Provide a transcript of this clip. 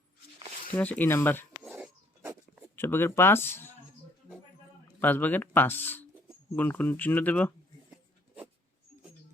ঠিক আছে, এই নাম্বার 6 ভাগের 5, 5 ভাগের 5, গুণ কোন চিহ্ন দেব।